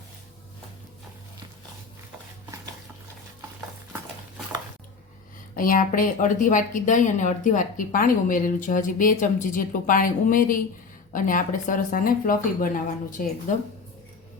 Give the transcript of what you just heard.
અહીંયા આપણે અડધી વાટકી દહીં અને અડધી વાટકી પાણી ઉમેરેલું છે. હજી 2 ચમચી જેટલું પાણી ઉમેરી અને આપણે સરસ આને ફ્લફી બનાવવાનું છે એકદમ.